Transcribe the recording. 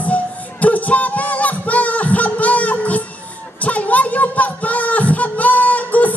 Trucha velaq bajapakus, challwa yupaq bajapakus.